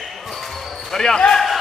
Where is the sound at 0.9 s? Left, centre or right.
Centre.